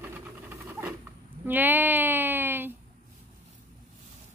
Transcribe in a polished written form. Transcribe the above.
Yay!